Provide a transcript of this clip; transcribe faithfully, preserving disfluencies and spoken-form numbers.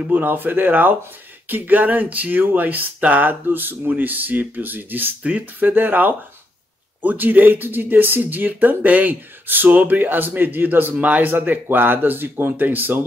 Tribunal Federal, que garantiu a estados, municípios e Distrito Federal o direito de decidir também sobre as medidas mais adequadas de contenção.